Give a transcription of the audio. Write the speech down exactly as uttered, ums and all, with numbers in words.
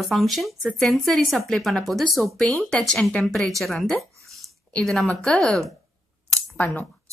Function sensory supply பண்ண போது. So pain, touch and temperature வந்து இது நமக்கு பண்ணும்.